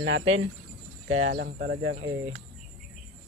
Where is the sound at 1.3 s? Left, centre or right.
Right.